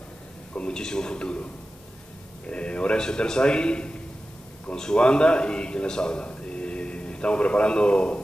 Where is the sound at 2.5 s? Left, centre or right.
Left.